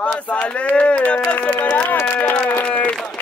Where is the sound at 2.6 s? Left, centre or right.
Left.